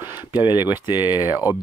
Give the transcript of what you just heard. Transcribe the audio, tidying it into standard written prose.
Per avere queste.